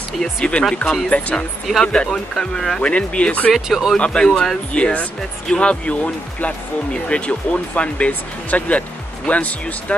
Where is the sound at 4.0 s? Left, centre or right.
Centre.